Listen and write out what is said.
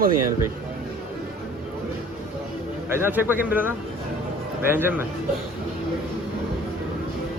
Yani pek. Aydın abi çek bakayım biraz. Beğeneceğim ben.